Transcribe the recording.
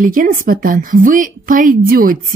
Nisbatan вы пойдете.